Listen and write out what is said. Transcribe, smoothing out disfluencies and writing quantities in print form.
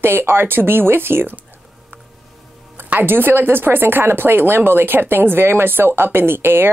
They are to be with you. I do feel like this person kind of played limbo. They kept things very much so up in the air.